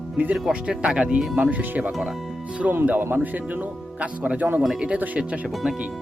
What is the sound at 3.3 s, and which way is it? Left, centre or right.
Speech, right.